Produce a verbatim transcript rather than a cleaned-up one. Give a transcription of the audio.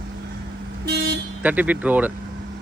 Thirty feet road.